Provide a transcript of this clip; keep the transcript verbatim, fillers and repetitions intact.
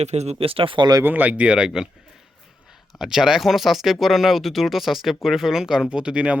Facebook পেজটা follow এবং like দিয়ে রাখবেন। আর যারা এখনও সাবস্ক্রাইব করেন না, অতি দ্রুত সাবস্ক্রাইব করে ফেলুন, কারণ প্রতিদিন।